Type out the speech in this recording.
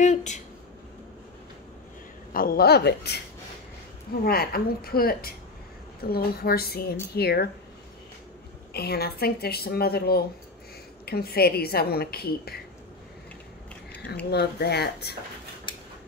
I love it. All right, I'm going to put the little horsey in here. And I think there's some other little confettis I want to keep. I love that.